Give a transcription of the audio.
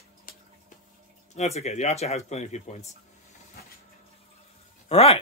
That's okay. The archer has plenty of hit points. All right.